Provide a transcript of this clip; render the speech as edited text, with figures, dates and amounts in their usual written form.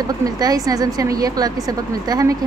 सबक मिलता है। इस नज़म से हमें ये अखलाकी सबक मिलता है हमें कि।